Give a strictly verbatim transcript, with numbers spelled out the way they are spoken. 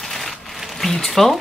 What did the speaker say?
Beautiful.